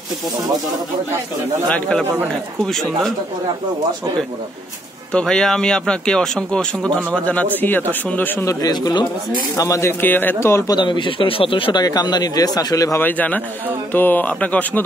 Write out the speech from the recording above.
Light colour পাবেন, হ্যাঁ খুবই সুন্দর। ওকে, তো ভাইয়া আমি আপনাকে অসংখ্য অসংখ্য ধন্যবাদ জানাচ্ছি এত সুন্দর সুন্দর ড্রেসগুলো আমাদেরকে এত অল্প দামে, বিশেষ করে 1700 টাকা কামদানি ড্রেস আসলে ভাবাই যায় না। তো আপনাকে অসংখ্য।